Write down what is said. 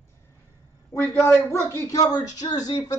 We've got a rookie coverage jersey for